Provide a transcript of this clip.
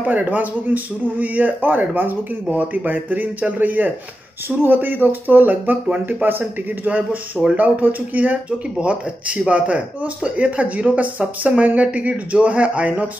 पर advance booking शुरू हुई है और एडवांस बुकिंग बहुत ही बेहतरीन चल रही है। शुरू होते ही दोस्तों लगभग 20% टिकट जो है वो सोल्ड आउट हो चुकी है, जो कि बहुत अच्छी बात है। तो दोस्तों ये था जीरो का सबसे महंगा टिकट जो है आइनॉक्स।